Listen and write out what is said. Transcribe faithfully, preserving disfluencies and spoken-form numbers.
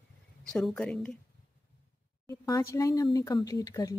शुरू करेंगे। ये पांच लाइन हमने कंप्लीट कर ली।